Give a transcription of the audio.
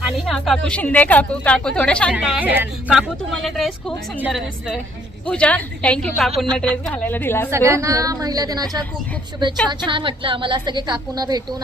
आणि ह्या काकू शिंदे काकू, काकू थोड्या शांत आहे. काकू, तुम्हाला ड्रेस खूप सुंदर दिसतोय. पूजा, thank you, काकूंना ड्रेस घालायला दिला. सगळ्यांना महिला दिनाच्या खूप खूप शुभेच्छा. छान वाटलं आम्हाला सगळे काकूंना भेटून.